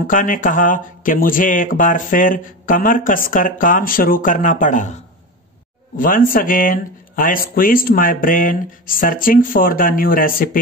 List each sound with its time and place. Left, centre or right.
0.0 s speech: left
5.9 s speech: left